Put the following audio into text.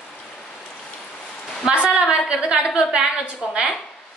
மசாலா வறுக்கிறதுக்கு அடுப்புல ஒரு பேன் வச்சுக்கோங்க.